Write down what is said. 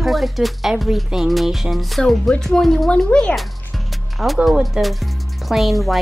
Perfect with everything, Nation. So which one you want to wear? I'll go with the plain white.